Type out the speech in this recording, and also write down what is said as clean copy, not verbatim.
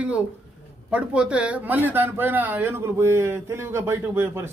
పడిపోతే మళ్ళీ దానిపైన ఏనుగులు పోయి తెలివిగా బయటకు పోయే పరిస్థితి.